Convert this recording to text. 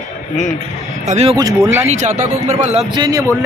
अभी मैं कुछ बोलना नहीं चाहता क्योंकि मेरे पास लफ्ज़ ही नहीं है बोलने।